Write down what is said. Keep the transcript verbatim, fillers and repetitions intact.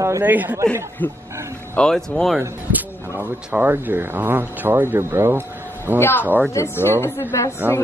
Oh, it's warm. I don't have a charger. I don't have a charger, bro. I don't have a charger, bro. Is the best thing.